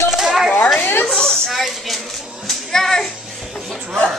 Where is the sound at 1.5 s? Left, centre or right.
Centre.